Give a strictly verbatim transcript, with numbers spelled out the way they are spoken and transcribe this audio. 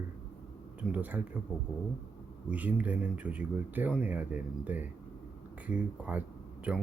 좀 더 살펴보고 의심되는 조직을 떼어내야 되는데 그 과정.